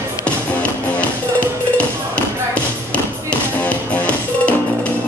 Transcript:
(no speech)